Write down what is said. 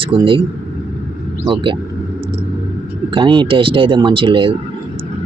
ఉంది. ఓకే, కానీ టేస్ట్ అయితే మంచిగా లేదు.